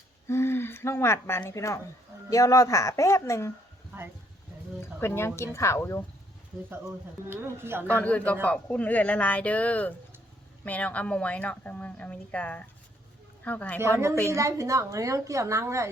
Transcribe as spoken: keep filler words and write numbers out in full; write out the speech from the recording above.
อืมน้องวัดบานนี้พี่น้อง เดี๋ยวรอถาแป๊บหนึ่ง ไป เพิ่นยังกินข้าวอยู่ คือเขาโอ้ ก่อนอื่นก็ขอบคุณเอื้อยละลายเด้อแม่น้องอมวยเนาะทางเมืองอเมริกาเฮาก็ให้ เดี๋ยว พรบ่เป็น ยังมีได้พี่น้องยังเกี่ยวนังเลย